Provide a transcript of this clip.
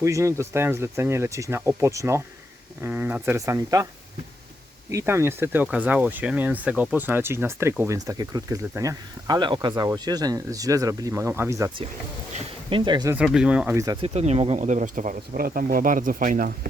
Później dostałem zlecenie lecieć na Opoczno, na Cersanita. I tam niestety okazało się, miałem z tego Opoczna lecieć na Stryków, więc takie krótkie zlecenie, ale okazało się, że źle zrobili moją awizację. Więc jak źle zrobili moją awizację, to nie mogłem odebrać towaru. Co prawda tam była bardzo fajna